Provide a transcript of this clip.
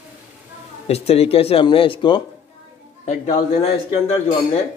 इस तरीके से हमने इसको एग डाल देना है इसके अंदर, जो हमने।